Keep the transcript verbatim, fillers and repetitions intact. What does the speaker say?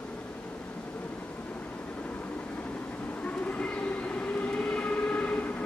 (no speech)